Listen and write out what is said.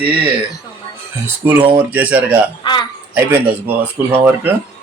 School homework చేశారుగా, అయిపోయిందా school homework?